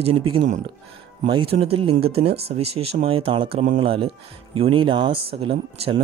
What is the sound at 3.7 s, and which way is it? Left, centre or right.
Speech, right.